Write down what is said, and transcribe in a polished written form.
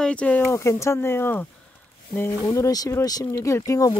사이즈예요. 괜찮네요. 네, 오늘은 11월 16일 빙어.